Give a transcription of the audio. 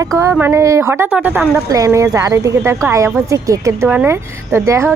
দেখো মানে হঠাৎ হঠাৎ আমরা প্ল্যান হয়ে যায়। আর এদিকে দেখো আয়া পড়ছি কেকের দোকানে। তো দেখো।